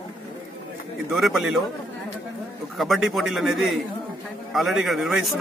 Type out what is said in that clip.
ఈ దోరేపల్లిలో ఒక కబడ్డీ పోటీలు అనేది ఆల్రెడీ ఇక్కడ నిర్వహిస్తున్నారు.